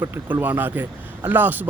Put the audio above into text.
பெற்றுக் கொள்வானாக. அல்லாஹ்.